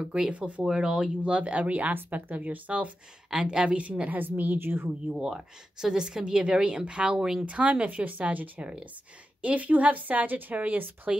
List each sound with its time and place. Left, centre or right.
0.0 s speech: centre
3.3 s speech: centre
4.2 s speech: right
5.2 s a woman's voice: centre; by 11.1 s right